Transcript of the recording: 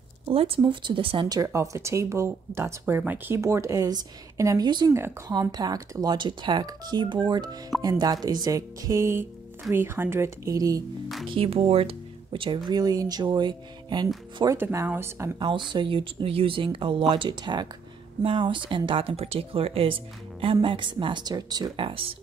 Let's move to the center of the table. That's where my keyboard is, and I'm using a compact Logitech keyboard, and that is a K380 keyboard, which I really enjoy. And for the mouse, I'm also using a Logitech mouse, and that in particular is MX Master 2S.